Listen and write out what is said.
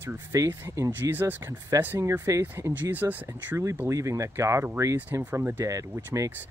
Through faith in Jesus, confessing your faith in Jesus, and truly believing that God raised him from the dead, which makes